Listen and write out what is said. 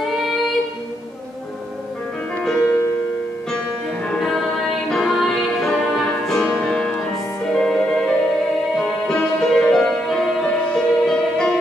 Say the word, and I might have to stay.